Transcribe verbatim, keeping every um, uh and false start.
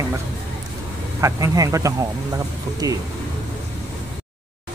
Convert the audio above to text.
นะครับ ผัดแห้งๆก็จะหอมนะครับสุกี้